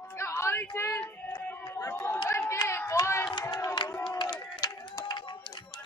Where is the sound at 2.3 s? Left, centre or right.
Left.